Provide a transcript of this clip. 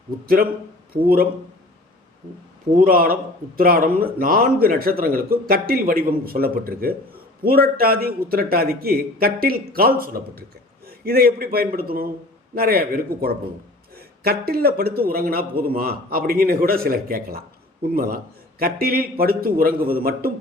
உத்திரம், பூரம், பூராடம், உத்திராடம்னு 4 நட்சத்திரங்களுக்கும் கட்டில் வடிவம் சொல்லப்பட்டிருக்கு. பூரட்டாதி உத்திரட்டாதிக்கு கட்டில் கால் சொல்லப்பட்டிருக்கு. இதை எப்படி பயன்படுத்தணும்? நிறைய பேருக்கு குழப்பம். கட்டிலில் படுத்து உறங்கினா போதுமா அப்படின்னு கூட சிலர் கேட்கலாம். உண்மைதான். கட்டிலில் படுத்து உறங்குவது மட்டும்